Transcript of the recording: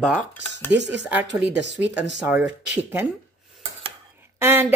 Box. This is actually the sweet and sour chicken. And